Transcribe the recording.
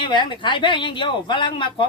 แหวงนี่ขายแพงอย่างเดียวฝรั่งมักของ